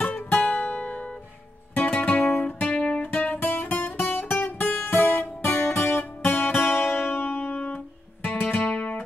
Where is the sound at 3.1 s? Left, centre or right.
Left.